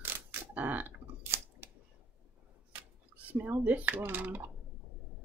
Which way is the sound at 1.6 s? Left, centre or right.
Right.